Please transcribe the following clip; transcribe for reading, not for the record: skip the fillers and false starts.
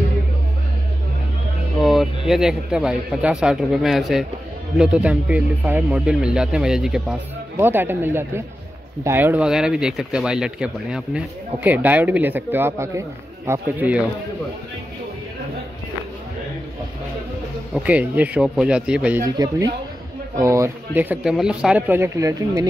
और ये देख सकते हो भाई 50-60 रुपये में ऐसे Bluetooth amplifier module मिल जाते हैं भैया जी के पास, बहुत आइटम मिल जाती है। डायोड वगैरह भी देख सकते हो भाई लटके पड़े हैं अपने। ओके, डायोड भी ले सकते हो आप आके, आपको चाहिए हो। ओके, ये शॉप हो जाती है भैया जी की अपनी। और देख सकते हो मतलब सारे project related mini.